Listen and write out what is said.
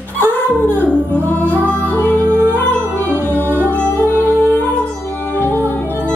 I wanna roll.